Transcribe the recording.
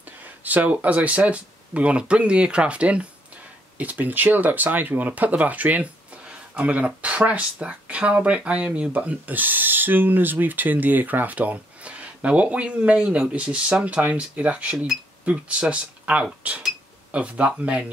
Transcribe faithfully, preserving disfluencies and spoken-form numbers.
So as I said, we want to bring the aircraft in. It's been chilled outside. We want to put the battery in, and we're going to press that calibrate I M U button as soon as we've turned the aircraft on. Now what we may notice is sometimes it actually boots us out of that menu.